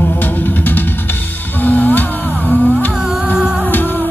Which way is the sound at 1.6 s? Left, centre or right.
Left.